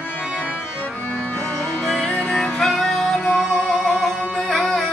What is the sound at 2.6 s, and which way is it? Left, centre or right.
Music, centre.